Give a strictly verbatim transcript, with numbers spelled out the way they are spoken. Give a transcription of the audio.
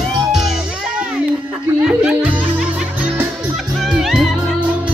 Ikaw.